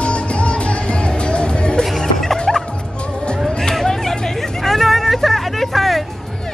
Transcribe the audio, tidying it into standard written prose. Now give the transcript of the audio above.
I know, I know, turn, I know, turn.